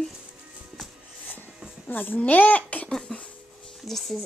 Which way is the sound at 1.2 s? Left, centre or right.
Left.